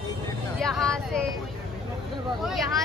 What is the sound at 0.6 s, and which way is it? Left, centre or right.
Speech, centre.